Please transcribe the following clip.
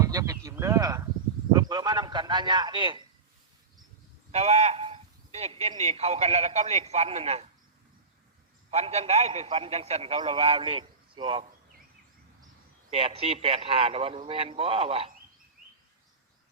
อย่าไปถิ่มเด้อ เผลอๆ มานำกันอาญะเด้ แต่ว่าเลขเด่นนี่เข้ากันแล้ว แล้วกับเลขฝันนั่นน่ะ ฝันจังได้ไปฝันจังซั่นเขาละว่าเลขสิออก 84 85 แล้วว่าแม่นบ่วะ